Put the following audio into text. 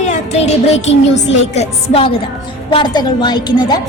യാത്രയുടെ ബ്രേക്കിംഗ് ന്യൂസിലേക്ക് സ്വാഗതം. വാർത്തകൾ വായിക്കുന്നത്.